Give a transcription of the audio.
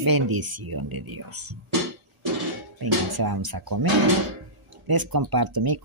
Bendición de Dios. Vénganse, vamos a comer. Les comparto mi